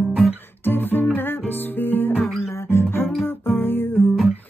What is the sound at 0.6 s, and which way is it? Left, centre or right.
Music, left.